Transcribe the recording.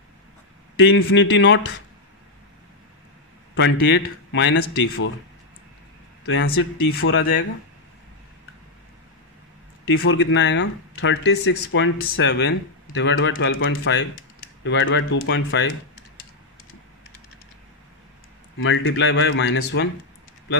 T infinity naught 28 minus T4, तो यहाँ से T4 आ जाएगा। T4 कितना आएगा? 36.7 divide by 12.5 divide by 2.5 multiply by -1 plus।